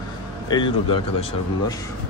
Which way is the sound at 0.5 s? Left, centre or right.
Centre.